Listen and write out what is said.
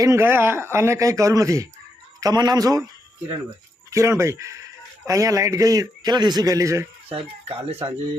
ગયા અને કંઈ કર્યું નથી. તમારું નામ શું? કિરણભાઈ. કિરણભાઈ, અહીંયા લાઇટ ગઈ, કેટલા દિવસે ગયેલી છે? સાહેબ, કાલે સાંજે.